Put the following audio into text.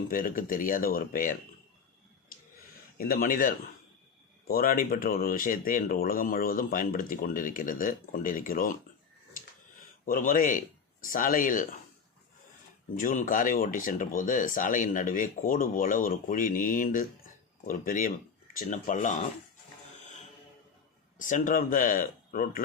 பேருக்கு தெரியாத ஒரு பெயர். இந்த மனிதர் போராடி பெற்ற ஒரு விஷயத்தை இன்று உலகம் முழுவதும் பயன்படுத்தி கொண்டிருக்கிறோம். ஒரு முறை சாலையில் ஜூன் காரை ஓட்டி சென்றபோது சாலையின் நடுவே கோடு போல ஒரு குழி நீண்டு ஒரு பெரிய சின்ன பள்ளம் centre of the ரோட்டில்.